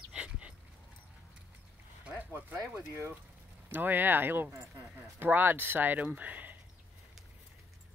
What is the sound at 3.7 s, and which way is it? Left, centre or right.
Speech, right.